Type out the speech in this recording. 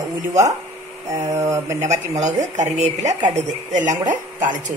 ഉലുവ, പിന്നെ വറ്റൽമുളക്, കറിവേപ്പില, കടുക് ഇതെല്ലാം കൂടെ താളിച്ച്.